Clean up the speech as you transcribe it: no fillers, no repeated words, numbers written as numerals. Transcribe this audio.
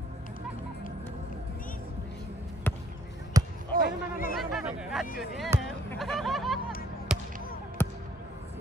Not to him.